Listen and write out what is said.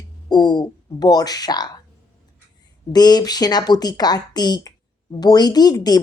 ও বর্ষা। দেব সেনাপতি কার্তিক বৈদিক দেব।